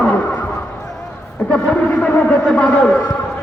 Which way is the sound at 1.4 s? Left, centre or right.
Centre.